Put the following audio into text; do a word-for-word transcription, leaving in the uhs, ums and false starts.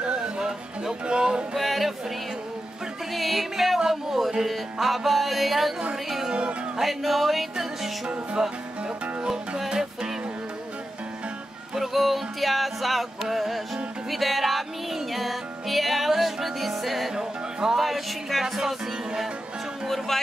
Meu corpo era frio, perdi meu amor à beira do rio, em noite de chuva, meu corpo era frio. Perguntei às águas que vida era a minha e elas me disseram: vais ficar sozinha, se o amor vai.